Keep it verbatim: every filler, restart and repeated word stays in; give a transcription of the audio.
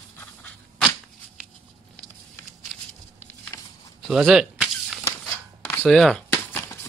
So that's it. So yeah.